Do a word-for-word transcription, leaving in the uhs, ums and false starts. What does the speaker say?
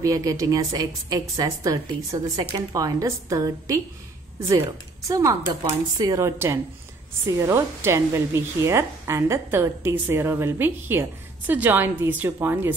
We are getting as x, x as thirty. So the second point is thirty, zero. So mark the point zero, ten. zero, ten will be here and the thirty, zero will be here. So join these two points.